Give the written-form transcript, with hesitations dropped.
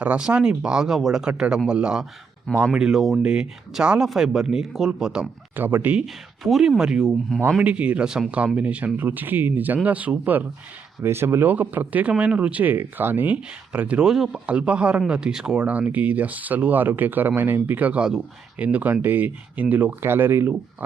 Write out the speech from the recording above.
రసాన్ని బాగా వడకట్టడం వల్ల మామిడిలో ఉండే చాలా ఫైబర్ని కోల్పోతాం. కాబట్టి పూరి మరియు మామిడికి రసం కాంబినేషన్ రుచికి నిజంగా సూపర్. వేసవిలో ఒక ప్రత్యేకమైన రుచే, కానీ ప్రతిరోజు అల్పాహారంగా తీసుకోవడానికి ఇది అస్సలు ఆరోగ్యకరమైన ఎంపిక కాదు. ఎందుకంటే ఇందులో క్యాలరీలు.